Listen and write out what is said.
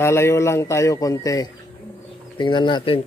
Lalayo lang tayo konti. Tingnan natin.